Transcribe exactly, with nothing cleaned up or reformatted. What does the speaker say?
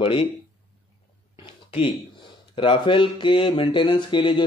बढ़ी कि राफेल के मेंटेनेंस के लिए जो।